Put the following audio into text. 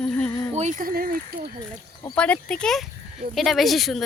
ওইখানে একটু ভালো লাগে। ওপারের থেকে এটা বেশি সুন্দর।